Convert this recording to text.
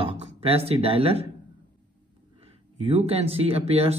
Press the dialer. You can see appears